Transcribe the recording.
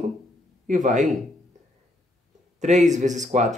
e vai 1. 3 vezes 4,